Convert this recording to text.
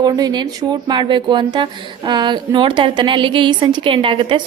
ತಗೊಂಡು ಇನ್ನೇನು ಶೂಟ್ ಮಾಡಬೇಕು ಅಂತ ನೋಡ್ತಾ ಇರ್ತಾನೆ. ಅಲ್ಲಿಗೆ ಈ ಸಂಚಿಕೆ ಎಂಡ್ ಆಗುತ್ತೆ.